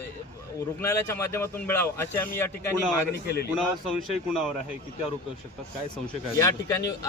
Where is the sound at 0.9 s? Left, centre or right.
Centre.